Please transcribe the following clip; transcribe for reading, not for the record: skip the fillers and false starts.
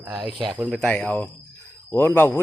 ไอ้แขกเพิ่นไปไต่เอา โอ้ มันเว้าผู้